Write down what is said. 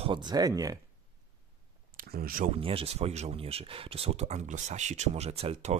Pochodzenie żołnierzy, swoich żołnierzy, czy są to Anglosasi, czy może Celtosi.